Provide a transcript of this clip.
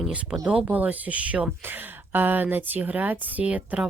Мені сподобалося, що на цій грядці трава.